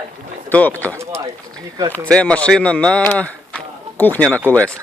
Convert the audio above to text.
Тобто, це машина на кухня на колесах.